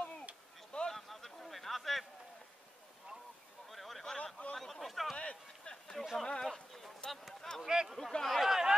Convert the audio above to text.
Ruka!